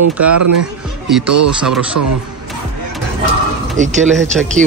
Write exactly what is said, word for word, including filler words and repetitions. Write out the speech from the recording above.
Carne y todo sabrosón. ¿Y qué les echa aquí?